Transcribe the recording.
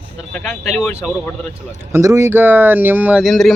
ಅದ್ರ ತಕ್ಕಂಗೆ ತಲೆ ಓಡಿಸಿ ಅವರು ಹೊಡೆದ್ರೆ ಚಲೋ ಆಕೈತಿ. ಅಂದ್ರು ಈಗ ನಿಮ್ಮದಿಂದ ರೀ.